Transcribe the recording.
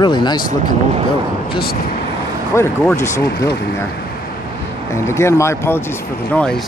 Really nice looking old building. Just quite a gorgeous old building there. And again, my apologies for the noise.